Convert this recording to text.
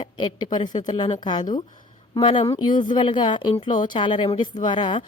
ఎట్టి పరిస్థితుల్లోనూ కాదు. మనం యూజువల్గా ఇంట్లో చాలా రెమెడీస్ ద్వారా.